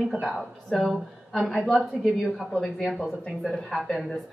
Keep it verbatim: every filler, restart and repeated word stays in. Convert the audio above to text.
About. So um, I'd love to give you a couple of examples of things that have happened this